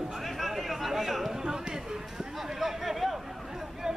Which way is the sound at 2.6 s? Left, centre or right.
Centre.